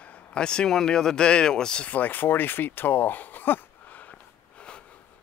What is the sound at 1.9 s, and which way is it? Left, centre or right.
Speech, left.